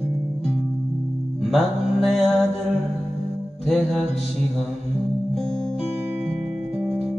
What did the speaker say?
막내 아들 대학 시험.